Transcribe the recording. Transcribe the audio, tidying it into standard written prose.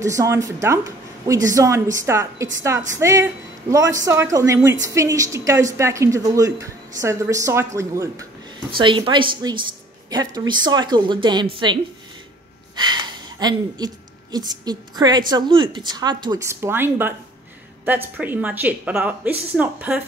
Design for dump. We design, we start, it starts there, life cycle, and then when it's finished, it goes back into the loop. So the recycling loop. So you basically have to recycle the damn thing, and it creates a loop. It's hard to explain, but that's pretty much it. But this is not perfect.